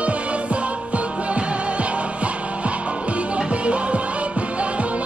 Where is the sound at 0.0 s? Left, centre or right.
Right.